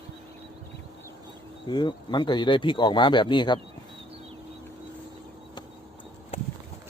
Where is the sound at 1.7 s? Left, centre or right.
Centre.